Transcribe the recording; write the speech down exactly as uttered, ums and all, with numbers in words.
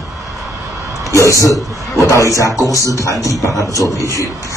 有一次，我到一家公司团体帮他们做培训。